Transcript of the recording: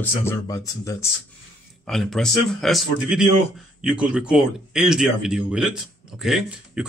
Sensor, but that's unimpressive. As for the video, you could record HDR video with it, okay? You